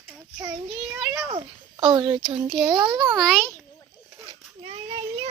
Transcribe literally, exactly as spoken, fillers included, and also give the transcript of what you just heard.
Ồ, rồi chọn kia lo lo ấy.